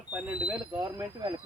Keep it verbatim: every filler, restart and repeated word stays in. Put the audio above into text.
పన్నెండు వేలు గవర్నమెంట్ వీళ్ళకి.